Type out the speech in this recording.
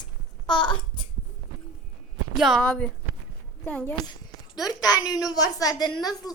At. Ya abi. Gel gel. Dört tane ünüm var zaten. Nasıl?